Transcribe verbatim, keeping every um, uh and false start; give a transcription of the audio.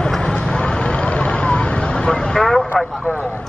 គុយទាវសាច់គោ។